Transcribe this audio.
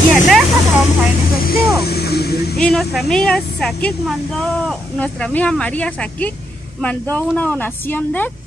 Y el resto se lo vamos a dar en efectivo. Y nuestra amiga Saquic mandó, nuestra amiga María Saquic mandó una donación de